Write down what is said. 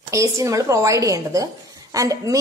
AST നമ്മൾ provide ചെയ്യേണ്ടത്. And.